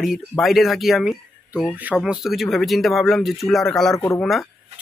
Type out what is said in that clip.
বাইরে থাকি আমি, তো সমস্ত কিছু ভেবেচিন্তে ভাবলাম যে চুল আর কালার করবো না।